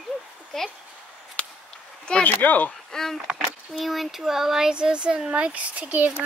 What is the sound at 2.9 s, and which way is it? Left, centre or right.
Speech, centre.